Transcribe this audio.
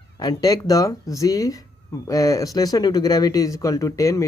And take the g acceleration due to gravity is equal to 10